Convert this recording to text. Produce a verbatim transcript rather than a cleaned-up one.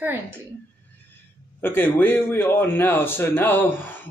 Currently? Okay, where we are now. So now.